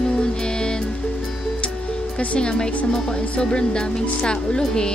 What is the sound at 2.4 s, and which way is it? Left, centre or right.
Speech, left.